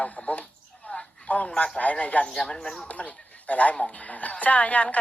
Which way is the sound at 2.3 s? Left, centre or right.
Centre.